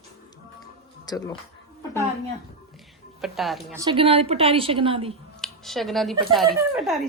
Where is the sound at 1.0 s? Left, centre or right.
Centre.